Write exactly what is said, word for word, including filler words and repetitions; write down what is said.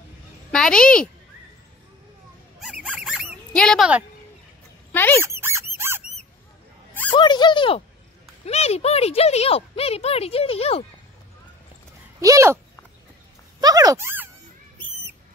Mary ये ले पकड़। मैरी पौड़ी जल्दी हो, मेरी पौड़ी जल्दी हो, मेरी पौड़ी जल्दी हो। ये लो पकड़ो।